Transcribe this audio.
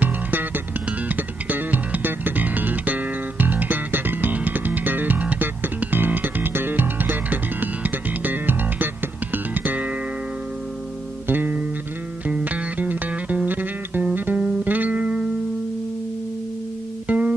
(no speech)